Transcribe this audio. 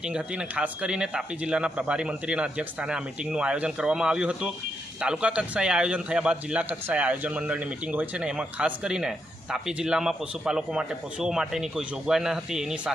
Meeting હતી અને ખાસ કરીને તાપી જિલ્લાના પ્રભારી મંત્રીના અધ્યક્ષસ્થાને આ મિટિંગનું આયોજન કરવામાં આવ્યું હતું. તાલુકા કક્ષાએ આયોજન થયા બાદ જિલ્લા કક્ષાએ આયોજન મંડળની મિટિંગ હોય છે ને એમાં ખાસ કરીને તાપી જિલ્લામાં પશુપાલકો માટે પશુઓ માટેની કોઈ જોગવાઈ ન હતી, એની સાથે.